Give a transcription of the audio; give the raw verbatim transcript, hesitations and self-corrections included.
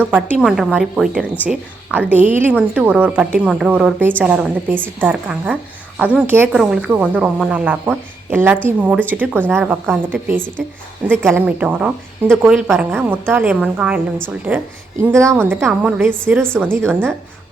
பட்டிமன்றம் மாதிரி போயிட்டு இருந்துச்சு. அது டெய்லி வந்துட்டு ஒரு ஒரு பட்டிமன்றம், ஒரு ஒரு பேச்சாளர் வந்து பேசிட்டு தான் இருக்காங்க. அதுவும் கேட்குறவங்களுக்கு வந்து ரொம்ப நல்லாயிருக்கும். எல்லாத்தையும் முடிச்சுட்டு கொஞ்ச நேரம் உக்காந்துட்டு பேசிட்டு வந்து கிளம்பிட்டு வரோம். இந்த கோயில் பாருங்கள், முத்தாலியம்மன் கோயில்னு சொல்லிட்டு இங்கே தான் வந்துட்டு அம்மனுடைய சிறுசு வந்து இது வந்து.